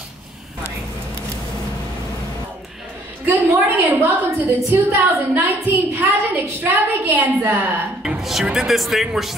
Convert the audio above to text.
Good morning and welcome to the 2019 Pageant Extravaganza. She did this thing where she's